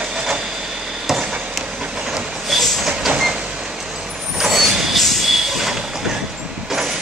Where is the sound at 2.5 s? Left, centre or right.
Centre.